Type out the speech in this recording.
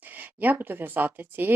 Я буду в'язати цією.